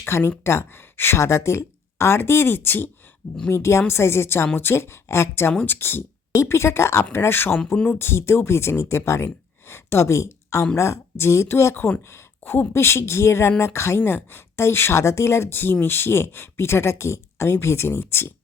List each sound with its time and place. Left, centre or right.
0.0 s speech: left
0.4 s speech: left
1.2 s speech: left
3.5 s speech: left
5.3 s speech: left
6.3 s speech: left
7.1 s speech: left
7.9 s speech: left
12.7 s speech: left
14.0 s speech: left